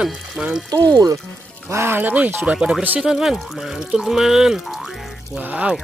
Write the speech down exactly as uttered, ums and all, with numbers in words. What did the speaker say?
Mantul. Wah, lihat nih, sudah pada bersih teman-teman. Mantul teman. Wow.